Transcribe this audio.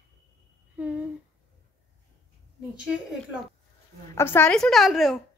नीचे एक लॉक। अब सारे इसमें डाल रहे हो?